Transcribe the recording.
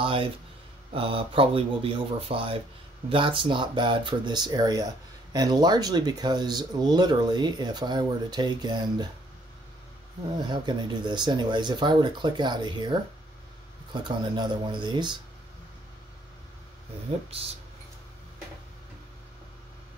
5, probably will be over 5. That's not bad for this area. And largely because literally, if I were to take and, how can I do this? Anyways, if I were to click out of here, click on another one of these. Oops.